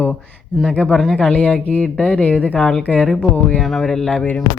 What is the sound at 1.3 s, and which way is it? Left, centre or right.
Speech, left.